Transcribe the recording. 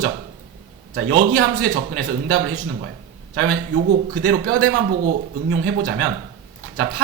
자, 여기 함수에 접근해서 응답을 해주는 거예요. 자, 그러면 요거 그대로 뼈대만 보고 응용해보자면, 자,